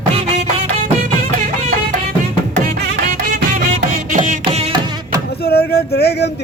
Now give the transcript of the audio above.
அசுரர்கள் திரேகம்.